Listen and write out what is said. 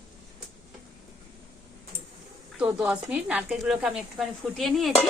তো 10 মিনিট নারকেলগুলোকে আমি একটুখানি ফুটিয়ে নিয়েছি।